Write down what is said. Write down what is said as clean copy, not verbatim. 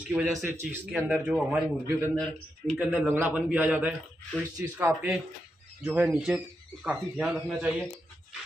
उसकी वजह से चीज़ के अंदर जो हमारी मुर्गियों के अंदर उनके अंदर लंगड़ापन भी आ जाता है। तो इस चीज़ का आपके जो है नीचे काफ़ी ध्यान रखना चाहिए।